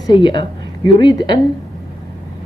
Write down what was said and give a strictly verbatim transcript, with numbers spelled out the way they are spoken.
سيئة، يريد أن.